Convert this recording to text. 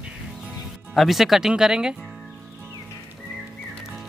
अब इसे कटिंग करेंगे।